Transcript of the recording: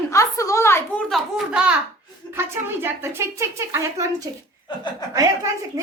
Asıl olay burada, burada. Kaçamayacak da. Çek çek çek, ayaklarını çek. Ayaklarını çek.